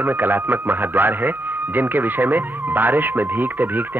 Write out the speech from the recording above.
में कलात्मक महाद्वार हैं, जिनके विषय में बारिश में भीगते भीगते।